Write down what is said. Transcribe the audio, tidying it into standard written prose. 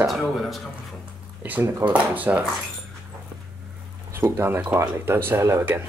Tell where that's coming from. It's in the corridor, I'm certain. Let's walk down there quietly. Don't say hello again.